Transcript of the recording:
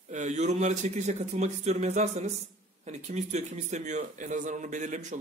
Yorumlara çekilişe katılmak istiyorum yazarsanız hani kim istiyor kim istemiyor en azından onu belirlemiş oluruz.